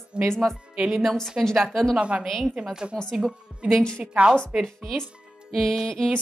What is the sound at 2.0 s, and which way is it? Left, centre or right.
Speech, right.